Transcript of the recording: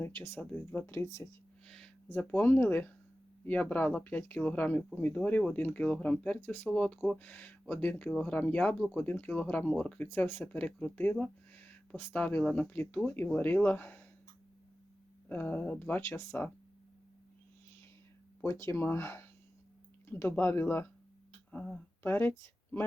Часа десь 2:30. Запомнили? Я брала 5 кг помідорів, 1 кг перцю солодкого, 1 кг яблук, 1 кг моркви. Це все перекрутила, поставила на плиту і варила 2 часа. Потім добавила перець.